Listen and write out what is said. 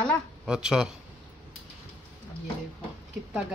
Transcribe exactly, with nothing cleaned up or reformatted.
अच्छा। अब ये देखो कितना।